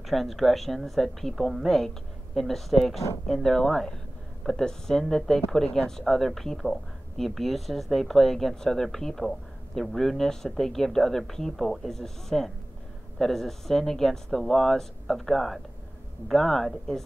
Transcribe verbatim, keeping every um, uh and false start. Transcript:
Transgressions that people make in mistakes in their life. But the sin that they put against other people, the abuses they play against other people, the rudeness that they give to other people is a sin. That is a sin against the laws of God. God is